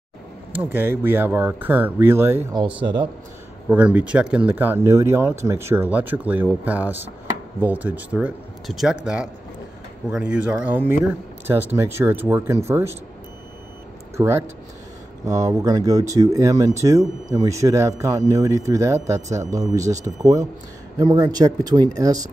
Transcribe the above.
Okay, we have our current relay all set up. We're going to be checking the continuity on it to make sure electrically it will pass voltage through it. To check that, we're going to use our ohmmeter, test to make sure it's working first. Correct. We're going to go to M and 2, and we should have continuity through that. That's that low resistive coil. And we're going to check between S